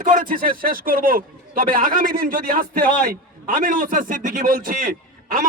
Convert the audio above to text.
করেছি শেষ করব। তবে আগামী দিন যদি আসতে হয়, আমি নওশাদ সিদ্দিকী বলছি, আমার।